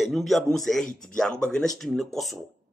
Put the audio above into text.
Nnwom bi a bɛhu sɛ ɛyɛ hit biara no, wobɛhwɛ na stream no kɔ soro.